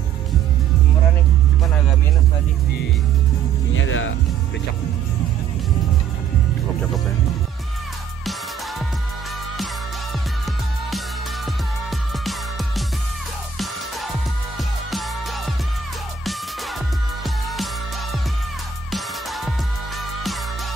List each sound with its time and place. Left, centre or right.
3.7 s music: left
14.9 s music: centre
18.9 s music: centre